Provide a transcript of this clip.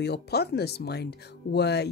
Your partner's mind where